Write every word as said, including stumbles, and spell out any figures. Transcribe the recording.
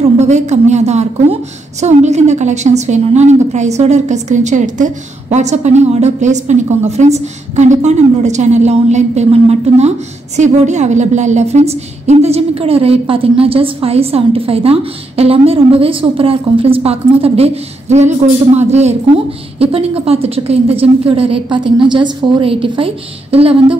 ரொம்பவே கம்மியாக தான் இருக்கும். ஸோ உங்களுக்கு இந்த கலெக்ஷன்ஸ் வேணும்னா நீங்கள் ப்ரைஸோடு இருக்க ஸ்க்ரீன்ஷாட் எடுத்து வாட்ஸ்அப் பண்ணி ஆர்டர் ப்ளேஸ் பண்ணிக்கோங்க ஃப்ரெண்ட்ஸ். கண்டிப்பாக நம்மளோட சேனலில் ஆன்லைன் பேமெண்ட் மட்டும்தான், சிஓடி அவைலபிளாக இல்லை ஃப்ரெண்ட்ஸ். இந்த ஜிமிக்கோட ரேட் பார்த்தீங்கன்னா just five seventy five தான். எல்லாமே ரொம்பவே சூப்பராக இருக்கும் ஃப்ரெண்ட்ஸ். பார்க்கும்போது அப்படியே ரியல் கோல்டு மாதிரியே இருக்கும். இப்போ நீங்கள் பார்த்துட்ருக்க இந்த ஜிமிக்கியோட ரேட் பார்த்தீங்கன்னா just four eighty five. இல்லை வந்து.